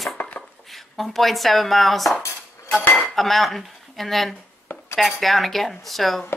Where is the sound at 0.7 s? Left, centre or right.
Centre.